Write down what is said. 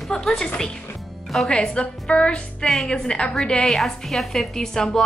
But let's just see. Okay, so the first thing is an everyday SPF 50 sunblock.